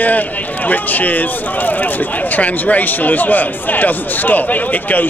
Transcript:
Which is transracial as well. Doesn't stop. It goes.